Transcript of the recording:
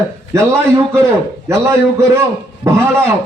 ಎಲ್ಲಾ ಯುವಕರು ಬಹಳ.